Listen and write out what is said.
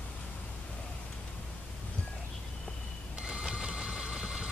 (no speech)